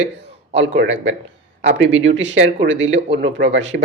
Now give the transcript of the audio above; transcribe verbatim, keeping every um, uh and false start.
All করে রাখবেন। আপনি ভিডিওটি শেয়ার করে দিলে অন্য প্রবাসী।